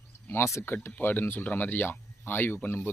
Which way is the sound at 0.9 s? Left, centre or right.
Left.